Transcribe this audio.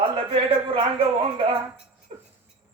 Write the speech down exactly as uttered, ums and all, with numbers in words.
అల్లపేటకు రాంగ వంగ.